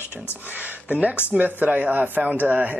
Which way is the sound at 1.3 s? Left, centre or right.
Right.